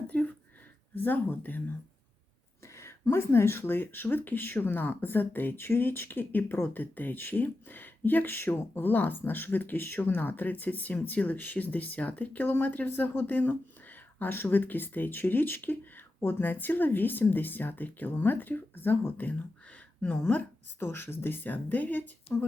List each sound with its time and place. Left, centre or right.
0.1 s a sound: left
0.9 s speech: left
2.7 s a woman's voice: left
20.8 s speech: left